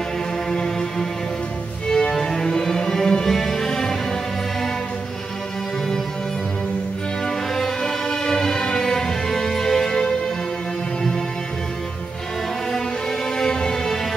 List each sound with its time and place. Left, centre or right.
0.5 s music: centre
7.2 s music: centre
13.4 s music: centre